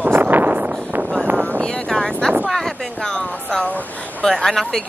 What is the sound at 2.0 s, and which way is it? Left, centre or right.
Speech, centre.